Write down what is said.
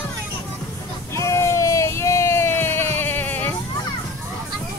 Yeay, yeay.